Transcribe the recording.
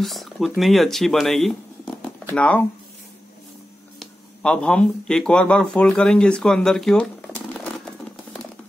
उतनी ही अच्छी बनेगी। नाउ अब हम एक और बार फोल्ड करेंगे इसको अंदर की ओर।